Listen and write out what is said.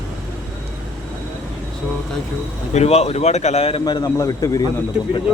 So thank you. ഒരുപാട് കലാകാരന്മാർ നമ്മളെ വിട്ടു പിരിയുന്നുണ്ട് ഇപ്പം.